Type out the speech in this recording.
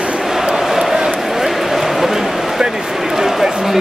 I mean, Benny's really do red.